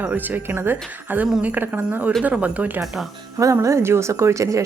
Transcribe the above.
ഒഴിച്ച് വെക്കണത്. അത് മുങ്ങിക്കിടക്കണമെന്ന് ഒരു നിർബന്ധവും ഇല്ല കേട്ടോ. അപ്പോൾ നമ്മൾ ജ്യൂസൊക്കെ ഒഴിച്ചതിന് ശേഷം.